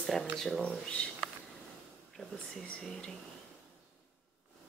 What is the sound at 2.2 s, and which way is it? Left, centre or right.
Whispering, centre.